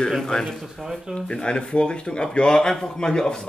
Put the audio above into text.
In eine Vorrichtung ab. Ja, einfach mal hier aufs